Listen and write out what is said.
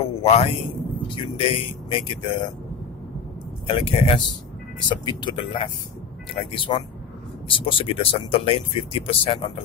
Why Hyundai make it the LKS is a bit to the left, like this one. It's supposed to be the center lane, 50% on the